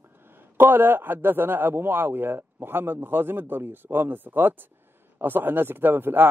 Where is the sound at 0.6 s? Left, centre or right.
Right.